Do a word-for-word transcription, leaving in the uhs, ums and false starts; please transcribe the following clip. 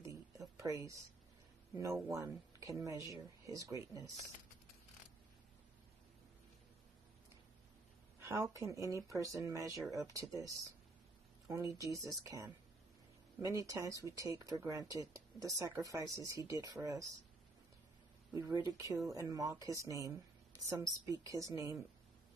Of praise. No one can measure his greatness. How can any person measure up to this? Only Jesus can. Many times we take for granted the sacrifices he did for us. We ridicule and mock his name. Some speak his name.